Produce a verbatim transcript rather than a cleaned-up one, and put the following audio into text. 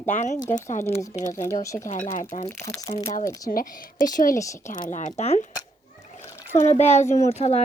Gösterdiğimiz biraz önce o şekerlerden birkaç tane daha var içinde. Ve şöyle şekerlerden. Sonra beyaz yumurtalar.